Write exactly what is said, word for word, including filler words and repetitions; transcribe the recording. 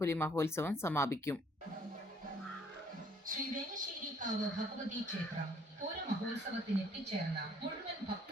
പുലി മഹോത്സവം സമാപിക്കും. ശ്രീ വേങ്ങശ്ശേരിക്കാവ് ഭഗവതി ക്ഷേത്രം പൂരമഹോത്സവത്തിനെത്തിച്ചേർന്ന മുഴുവൻ.